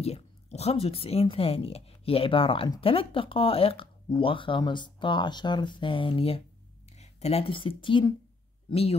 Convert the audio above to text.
195 ثانية هي عبارة عن 3 دقائق و15 ثانية. 3 في 60.